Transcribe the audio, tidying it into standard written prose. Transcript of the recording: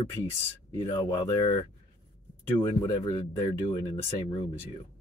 Peace, you know, while they're doing whatever they're doing in the same room as you.